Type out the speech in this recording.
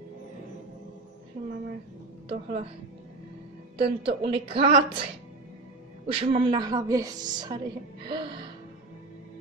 Máme tohle. Tento unikát. Už mám na hlavě, sorry.